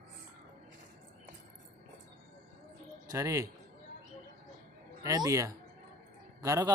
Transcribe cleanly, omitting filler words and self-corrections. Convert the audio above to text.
चरी ए दिया गारो।